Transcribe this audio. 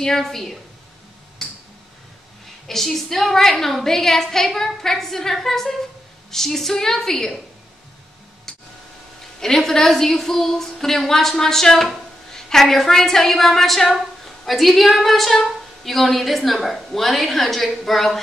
Young for you. If she's still writing on big ass paper, practicing her cursive, she's too young for you. And then for those of you fools who didn't watch my show, have your friend tell you about my show, or DVR my show, you're gonna need this number, 1-800-BRO.